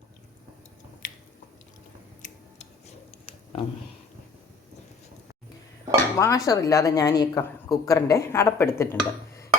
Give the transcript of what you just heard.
വാഷറില്ലാതെ ഞാൻ ഈ കുക്കറിന്റെ അടപ്പെടുത്തിട്ടുണ്ട്.